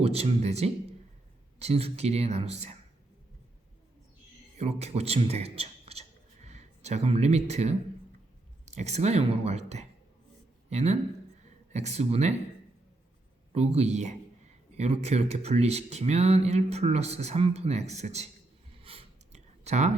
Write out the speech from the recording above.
고치면 되지? 진수끼리의 나눗셈. 이렇게 고치면 되겠죠. 그죠? 자, 그럼 limit x가 0으로 갈 때 얘는 x분의 로그 2에 이렇게 분리시키면 1 플러스 3분의 x지. 자,